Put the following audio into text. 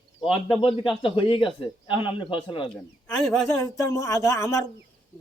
অর্ধাবধি কাজটা হয়ে গেছে, এখন আপনি ফয়সালা দেন। আমি ফয়সালা তার আধা আমার।